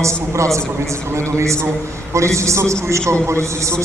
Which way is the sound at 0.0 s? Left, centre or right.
Right.